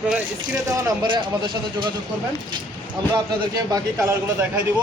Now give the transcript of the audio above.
আপনারা স্ক্রিনে দেওয়া নাম্বারে আমাদের সাথে যোগাযোগ করবেন, আমরা আপনাদেরকে বাকি কালারগুলো দেখাই দিব।